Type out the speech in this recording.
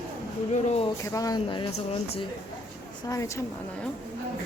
무료로 개방하는 날이라서 그런지 사람이 참 많아요.